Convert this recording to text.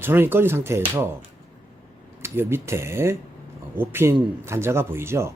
전원이 꺼진 상태에서 이 밑에 5핀 단자가 보이죠?